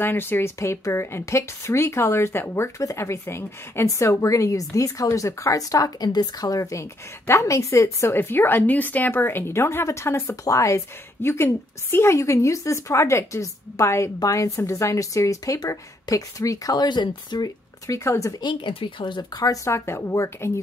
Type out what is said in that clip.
Designer Series paper and picked three colors that worked with everything. And so we're going to use these colors of cardstock and this color of ink. That makes it so if you're a new stamper and you don't have a ton of supplies, you can see how you can use this project just by buying some Designer Series paper, pick three colors and three colors of ink and three colors of cardstock that work, and you